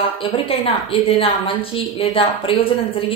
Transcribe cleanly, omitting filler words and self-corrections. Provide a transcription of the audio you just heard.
ఎవరికైనా ఏదైనా మంచి లేదా ప్రయోజనం జరిగి.